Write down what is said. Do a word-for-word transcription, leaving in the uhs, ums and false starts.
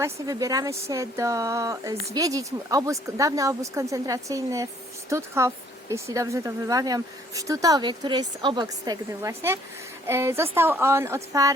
Właśnie wybieramy się do zwiedzić obóz, dawny obóz koncentracyjny w Stutthof, jeśli dobrze to wymawiam, w Sztutowie, który jest obok Stegny właśnie. E, Został on otwarty.